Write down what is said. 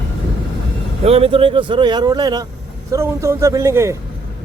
हे बघा मित्रांनो, इकडं सर्व ह्या रोडला आहे ना, सर्व उंच उंच बिल्डिंग आहे.